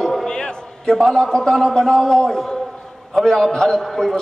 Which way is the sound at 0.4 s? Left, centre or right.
Left.